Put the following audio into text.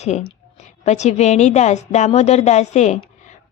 છે. પછી વેણીદાસ દામોદરદાસે.